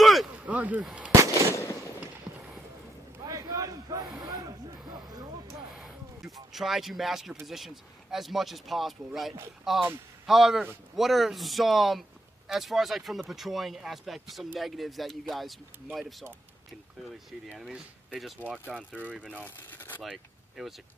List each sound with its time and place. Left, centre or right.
0.0 s a sound: centre
0.5 s speech: right
1.5 s fireworks: left
3.3 s a sound: right
5.8 s a sound: centre
7.4 s speech: centre
18.5 s speech: centre
19.4 s speech: left
20.0 s speech: centre